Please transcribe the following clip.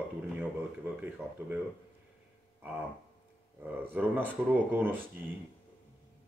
Turního, velký, velký chlap to byl. A zrovna shodou okolností.